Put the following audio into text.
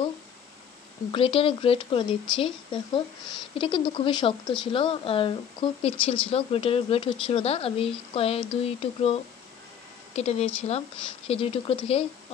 গ্রেটারে great করে নিচ্ছি। দেখো এটা কিন্তু খুবই শক্ত ছিল আর খুব পিচ্ছিল ছিল, গ্রেটারে গ্রেট হচ্ছিল না। আমি দুই টুকরো কেটে নিয়েছিলাম, সেই দুই টুকরো থেকে।